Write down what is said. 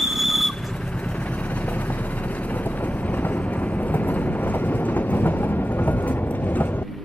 (no speech)